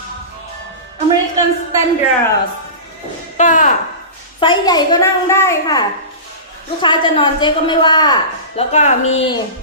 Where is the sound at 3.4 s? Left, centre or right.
Left.